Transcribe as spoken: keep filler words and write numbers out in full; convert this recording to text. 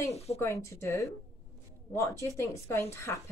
Think we're going to do? What do you think is going to happen?